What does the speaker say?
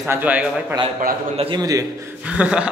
साथ जो आएगा भाई पढ़ा तो बंदा चाहिए मुझे।